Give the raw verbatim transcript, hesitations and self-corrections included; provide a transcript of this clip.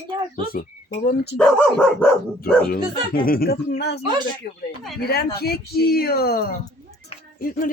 Nasıl? Babam için çok kıymetli. Tabii canım. Kapının ağzına bırakıyor burayı. İrem kek yiyor. İlknur.